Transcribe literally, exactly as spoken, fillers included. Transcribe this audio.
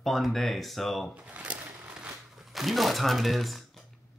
Fun day, so you know what time it is.